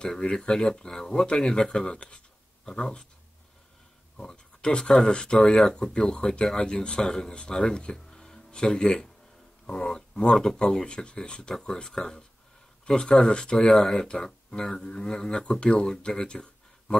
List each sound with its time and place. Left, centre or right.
0.0 s speech: centre
4.2 s speech: centre